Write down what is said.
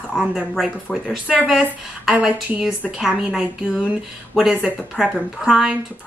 On them right before their service. I like to use the Cami Naigun, what is it, the Prep and Prime to